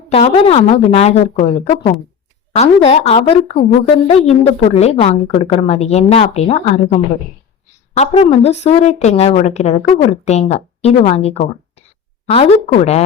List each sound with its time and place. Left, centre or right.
0.1 s a woman's voice: left